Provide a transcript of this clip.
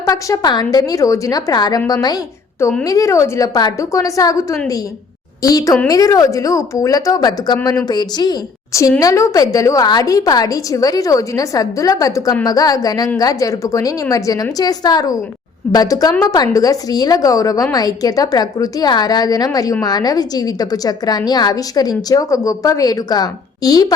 పక్ష పాండమి రోజున ప్రారంభమై 9 రోజుల పాటు కొనసాగుతుంది. ఈ 9 రోజులు పూలతో బతుకమ్మను పేర్చి చిన్నలు పెద్దలు ఆడి పాడి చివరి రోజున సద్దుల బతుకమ్మగా ఘనంగా జరుపుకొని నిమజ్జనం చేస్తారు. బతుకమ్మ పండుగ స్త్రీల గౌరవం, ఐక్యత, ప్రకృతి ఆరాధన మరియు మానవ జీవితపు చక్రాన్ని ఆవిష్కరించే ఒక గొప్ప వేడుక. ఈ